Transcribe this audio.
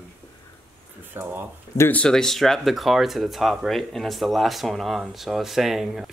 It fell off. Dude, so they strapped the car to the top, right? And that's the last one on. So I was saying,